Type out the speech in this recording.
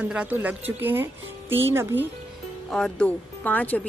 15 तो लग चुके हैं, 3 अभी और 2, 5 अभी।